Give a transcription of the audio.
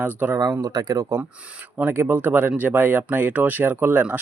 মাছ ধরার আনন্দটা কীরকম। অনেকে বলতে পারেন যে ভাই আপনি এটাও শেয়ার করলেন।